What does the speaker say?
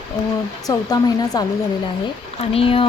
चौथा महिना चालू झालेला आहे आणि.